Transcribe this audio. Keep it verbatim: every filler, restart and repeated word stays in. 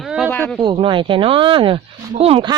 เพราะว่าปลูกหน่อยแท้เนาะคุ้มค่า